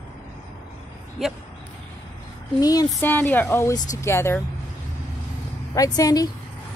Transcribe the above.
Yep. Me and Sandy are always together. Right, Sandy?